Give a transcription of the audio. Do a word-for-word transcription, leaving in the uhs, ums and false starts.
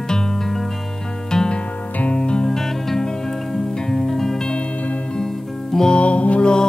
朦胧。